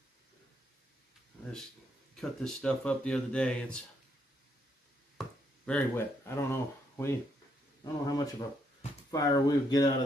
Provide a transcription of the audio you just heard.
I just cut this stuff up the other day. It's very wet. I don't know how much of a fire we would get out of.